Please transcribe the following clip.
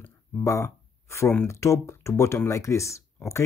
bar from the top to bottom like this, okay?